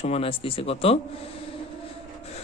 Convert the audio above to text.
সমান আসতেছে কত?